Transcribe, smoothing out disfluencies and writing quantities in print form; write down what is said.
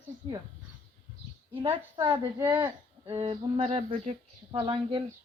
Çekiyor. İlaç sadece bunlara böcek falan gelir.